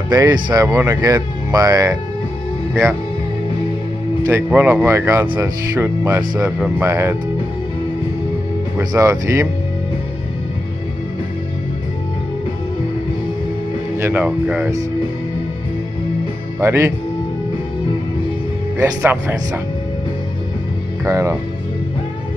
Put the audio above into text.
Days I wanna get my, yeah, take one of my guns and shoot myself in my head. Without him, you know, guys. Buddy, wer ist da am Fenster? Keiner.